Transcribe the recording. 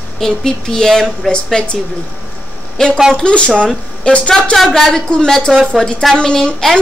in ppm respectively. In conclusion, a structural graphical method for determining